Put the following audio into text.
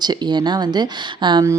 ஏன்னா வந்து.